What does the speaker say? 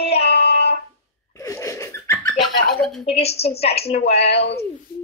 Yeah, I've got the biggest chin stacks in the world.